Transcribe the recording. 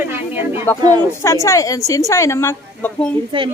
บักฮุงชัดใช่สินใช่นะมักบักฮุง สินใส่